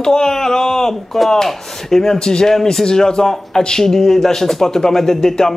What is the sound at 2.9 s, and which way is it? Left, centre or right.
Speech, left.